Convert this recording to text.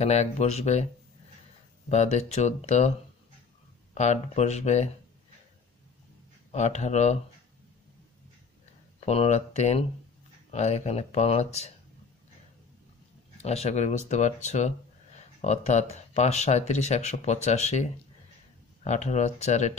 এখানে 1 বসবে, বাদে 14, 8 বসবে, 18, 15 3, আর এখানে 5। আশা করি বুঝতে পারছো। অর্থাৎ 5 37 185, 18 4।